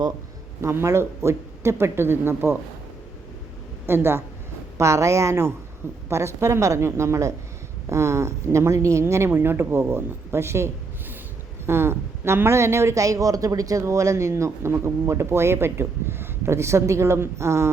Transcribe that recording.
നമ്മൾ ഒറ്റപ്പെട്ട് നിന്നപ്പോൾ എന്താ പറയാനോ, പരസ്പരം പറഞ്ഞു നമ്മളിനി എങ്ങനെ മുന്നോട്ട് പോകുമെന്ന്. പക്ഷേ നമ്മൾ തന്നെ ഒരു കൈ കോർത്ത് പിടിച്ചതുപോലെ നിന്നു. നമുക്ക് മുമ്പോട്ട് പോയേ പറ്റൂ. പ്രതിസന്ധികളും.